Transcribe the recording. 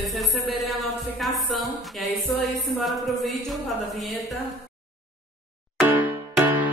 Vocês receberem a notificação. E é isso aí, simbora pro vídeo, roda a vinheta.